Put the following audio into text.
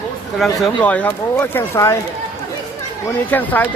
กำลังเสริมรอยครับโอ้ยแข้งซ้าย วันนี้แข้งซ้าย